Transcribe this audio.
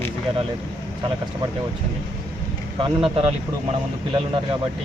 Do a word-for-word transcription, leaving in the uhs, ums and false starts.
ఈజీగా రాలేదు, చాలా కష్టపడితే వచ్చింది. రానున్న తరాలు ఇప్పుడు మన ముందు పిల్లలు ఉన్నారు కాబట్టి.